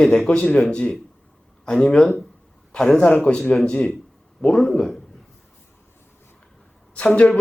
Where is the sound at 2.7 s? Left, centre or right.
Centre.